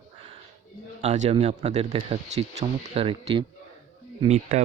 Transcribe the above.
আজ আমি আপনাদের দেখাচ্ছি চমৎকার একটি মিতা।